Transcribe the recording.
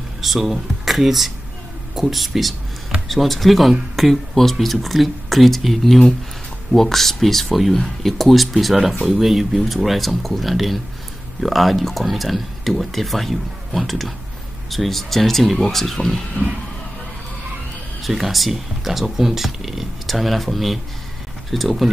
So create code space. So you want to click on create workspace to quickly create a new workspace for you, a code space rather for you, where you'll be able to write some code and then you add, you commit and do whatever you want to do. So it's generating the workspace for me. So you can see it has opened a terminal for me. So to open